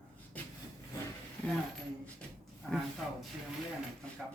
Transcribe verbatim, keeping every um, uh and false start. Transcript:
อาหารเช้าเที่ยงแรกกำกับ